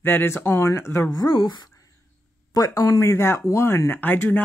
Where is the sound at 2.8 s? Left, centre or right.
Left.